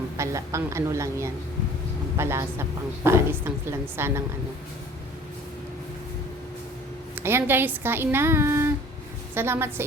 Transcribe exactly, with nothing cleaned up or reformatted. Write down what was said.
Pala, pang ano lang yan. Pang palasa, pang paalis ng lansa ng ano. Ayan guys, kain na! Salamat sa